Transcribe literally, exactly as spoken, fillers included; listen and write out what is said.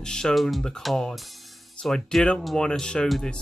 Shown the card, so I didn't want to show this.